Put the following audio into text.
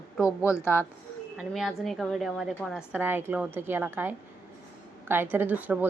टोप बोलतात. आणि मी अजून एका व्हिडिओमध्ये कोणाच तरी ऐकलं होतं की याला काहीतरी दुसरं बोल.